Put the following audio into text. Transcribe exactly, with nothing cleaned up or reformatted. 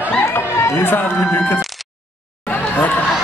Vi er färdig nu kan.